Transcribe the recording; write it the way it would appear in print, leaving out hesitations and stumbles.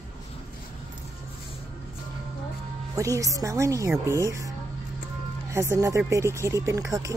What do you smell in here, Beef? Has another bitty kitty been cooking?